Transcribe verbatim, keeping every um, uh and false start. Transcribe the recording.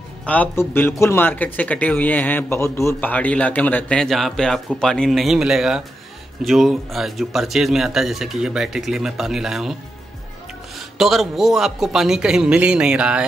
आप बिल्कुल मार्केट से कटे हुए हैं, बहुत दूर पहाड़ी इलाके में रहते हैं जहाँ पे आपको पानी नहीं मिलेगा जो जो परचेज़ में आता है, जैसे कि ये बैटरी के लिए मैं पानी लाया हूँ, तो अगर वो आपको पानी कहीं मिल ही नहीं रहा है।